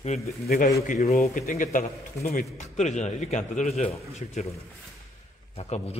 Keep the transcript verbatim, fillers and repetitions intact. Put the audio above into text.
내가 이렇게 이렇게 당겼다가 톡 놓으면 탁 떨어지잖아요. 이렇게 안 떨어져요, 실제로는. 약간 무두.